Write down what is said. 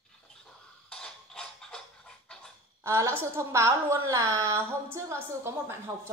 Lão sư thông báo luôn là hôm trước lão sư có một bạn học.